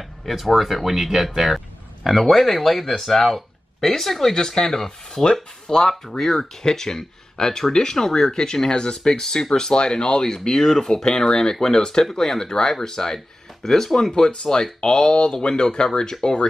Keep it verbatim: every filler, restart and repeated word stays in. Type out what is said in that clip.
It's worth it when you get there. And the way they laid this out, basically just kind of a flip-flopped rear kitchen. A traditional rear kitchen has this big super slide and all these beautiful panoramic windows, typically on the driver's side. But this one puts like all the window coverage over